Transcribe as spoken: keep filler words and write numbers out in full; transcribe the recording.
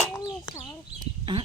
ไม่มีช้อน อ่ะ